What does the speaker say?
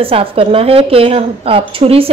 साफ करना है कि आप छुरी से।